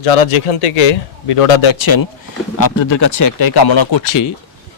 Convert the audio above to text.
যারা যেখান থেকে ভিডিওটা দেখছেন, আপনাদের কাছে একটাই কামনা করছি,